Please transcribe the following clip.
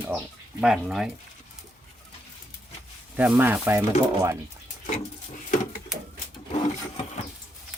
ออกบ้างน้อย ถ้ามากไปมันก็อ่อน